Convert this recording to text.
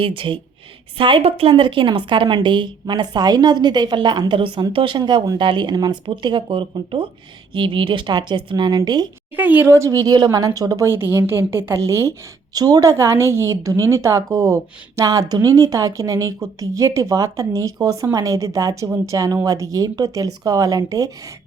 జై. సాయి భక్తులందరికీ నమస్కారం అండి. మన సాయినాథుని దయ వల్ల అందరూ సంతోషంగా ఉండాలి అని మనస్ఫూర్తిగా కోరుకుంటూ ఈ వీడియో స్టార్ట్ చేస్తున్నానండి. ఇక ఈరోజు వీడియోలో మనం చూడబోయేది ఏంటి అంటే, తల్లి చూడగానే ఈ దునిని తాకు, నా దునిని తాకిన నీకు తియ్యటి వార్త నీకోసం అనేది దాచి ఉంచాను. అది ఏంటో తెలుసుకోవాలంటే